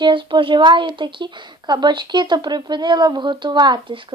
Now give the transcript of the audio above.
Я споживаю такі кабачки, то припинила б готувати.